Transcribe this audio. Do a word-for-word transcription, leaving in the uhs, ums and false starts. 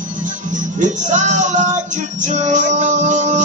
It's all I could do.